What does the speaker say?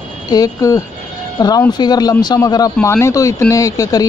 एक round figure lump sum अगर आप माने तो इतने के करीब।